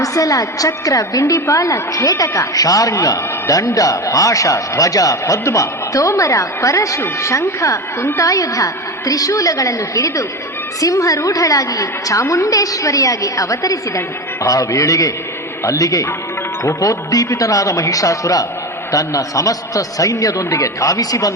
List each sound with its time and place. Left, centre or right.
0.0 s a woman's voice: left